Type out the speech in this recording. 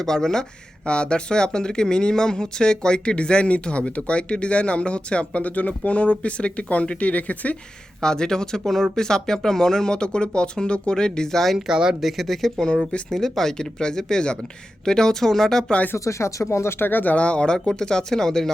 পারবে না। That's why আপনাদেরকে মিনিমাম হচ্ছে কয়েকটি ডিজাইন নিতে হবে। তো কয়েকটি ডিজাইন আমরা হচ্ছে আপনাদের জন্য 15 পিসের একটি কোয়ান্টিটি রেখেছি, যেটা হচ্ছে 15 পিস। আপনি আপনার মনের মতো করে পছন্দ করে ডিজাইন কালার দেখে দেখে 15 পিস নিলে পাইকারি প্রাইসে পেয়ে যাবেন। তো এটা হচ্ছে ওনাটা, প্রাইস হচ্ছে 750 টাকা। যারা অর্ডার করতে চাচ্ছেন আমাদের।